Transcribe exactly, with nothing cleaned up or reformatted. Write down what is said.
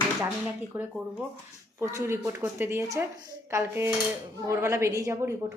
জানি না কী করে করব। প্রচুর রিপোর্ট করতে দিয়েছে। কালকে ভোরবেলা বেরিয়ে যাব রিপোর্ট।